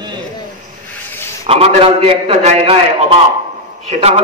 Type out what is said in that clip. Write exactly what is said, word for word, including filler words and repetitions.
আমাদের আজকে একটা জায়গায় অভাব, সেটা।